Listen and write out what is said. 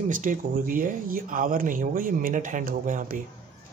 Mistake हो गई है, ये आवर नहीं होगा, ये मिनट हैंड होगा यहाँ पे।